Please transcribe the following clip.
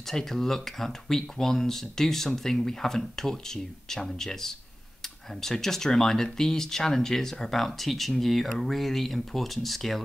Take a look at week one's Do Something We Haven't Taught You challenges. So just a reminder, these challenges are about teaching you a really important skill.